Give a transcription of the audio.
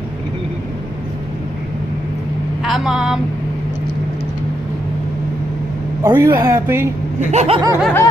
Hi, Mom. Are you happy?